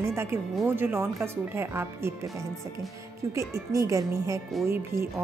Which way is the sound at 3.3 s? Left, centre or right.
Right.